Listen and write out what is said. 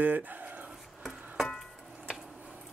Bit.